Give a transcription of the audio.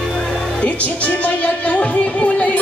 ए छठी मैया तू ही।